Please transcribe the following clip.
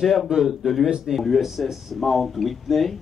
Gerbe de l'USS Mount Whitney.